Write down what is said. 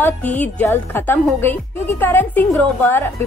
ही जल्द खत्म हो गई, क्योंकि करण सिंह ग्रोवर।